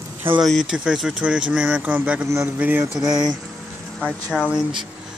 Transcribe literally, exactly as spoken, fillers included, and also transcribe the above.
Hello YouTube, Facebook, Twitter, it's me, Michael. I'm back with another video today. I challenge.